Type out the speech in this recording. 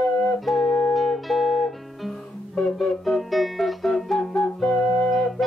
(no speech)